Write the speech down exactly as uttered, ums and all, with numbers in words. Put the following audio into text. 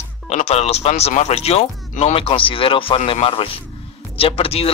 Bueno, para los fans de Marvel, yo no me considero fan de Marvel. Ya perdí.